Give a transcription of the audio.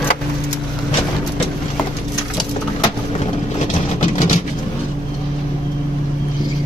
(no speech)